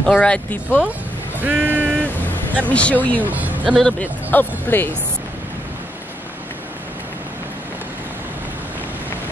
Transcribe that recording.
Alright people, let me show you a little bit of the place.